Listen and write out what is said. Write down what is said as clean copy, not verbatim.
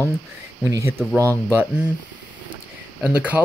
when you hit the wrong button. And the